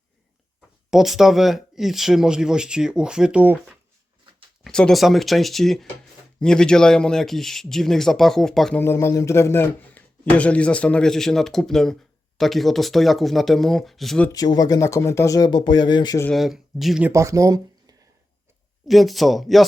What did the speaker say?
Podstawę i trzy możliwości uchwytu. Co do samych części, nie wydzielają one jakichś dziwnych zapachów, pachną normalnym drewnem. Jeżeli zastanawiacie się nad kupnem takich oto stojaków na Temu, zwróćcie uwagę na komentarze, bo pojawiają się, że dziwnie pachną. Więc co? Ja